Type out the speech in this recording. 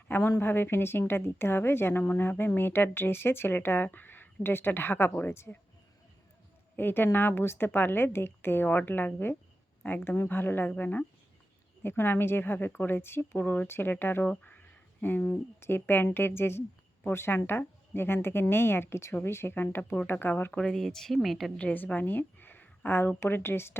এমনভাবে ফিনিশিংটা দিতে হবে যেন মনে হবে মেয়েটার ড্রেসে ছেলেটার ড্রেসটা ঢাকা পড়েছে। এইটা না বুঝতে পারলে দেখতে অড লাগবে, একদমই ভালো লাগবে না। দেখুন আমি যেভাবে করেছি, পুরো ছেলেটারও যে প্যান্টের যে পোর্শানটা যেখান থেকে নেই আর কি ছবি, সেখানটা পুরোটা কাভার করে দিয়েছি মেয়েটার ড্রেস বানিয়ে। আর উপরের ড্রেসটা।